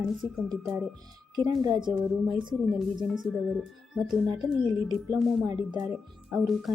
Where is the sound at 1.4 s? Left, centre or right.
Centre.